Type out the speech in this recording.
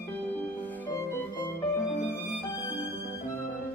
(no speech)